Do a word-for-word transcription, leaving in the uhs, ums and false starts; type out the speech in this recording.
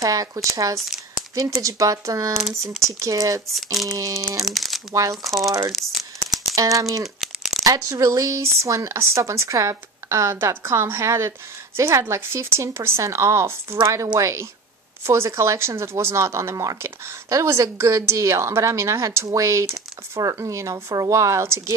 Pack, which has vintage buttons and tickets and wild cards. And I mean, at release, when Stop and Scrap dot com had it, they had like fifteen percent off right away for the collection that was not on the market. That was a good deal, but I mean, I had to wait for, you know, for a while to get.